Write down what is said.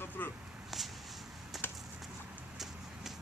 Come through.